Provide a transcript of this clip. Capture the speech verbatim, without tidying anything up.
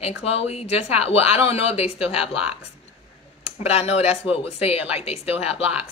And Khloe, just how, well, I don't know if they still have locks, but I know that's what was said, like they still have locks.